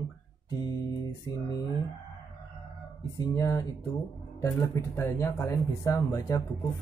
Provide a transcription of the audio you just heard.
Di sini isinya itu, dan lebih detailnya kalian bisa membaca buku.